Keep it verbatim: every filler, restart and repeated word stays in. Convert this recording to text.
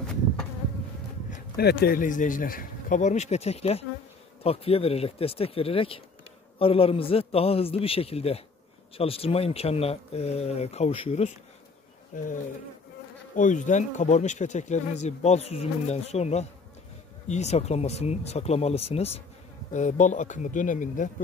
Evet değerli izleyiciler, kabarmış petekle takviye vererek, destek vererek arılarımızı daha hızlı bir şekilde çalıştırma imkanına e, kavuşuyoruz. E, o yüzden kabarmış peteklerinizi bal süzümünden sonra iyi saklamasını, saklamalısınız. E, bal akımı döneminde.